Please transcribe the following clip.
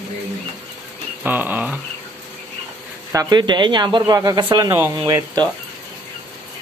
Heeh. Tapi dhek nyampur apa kekeselen wong wedok.